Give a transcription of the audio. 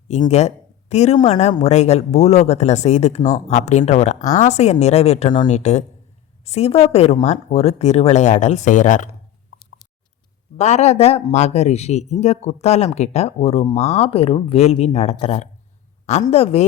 இங்கே திருமண முறைகள் பூலோகத்தில் செய்துக்கணும் அப்படின்ற ஒரு ஆசையை நிறைவேற்றணும்னுட்டு சிவபெருமான் ஒரு திருவிளையாடல் செய்கிறார். பரத மகரிஷி இங்கே குத்தாலம் கிட்ட ஒரு மாபெரும் வேள்வி நடத்துகிறார். அந்த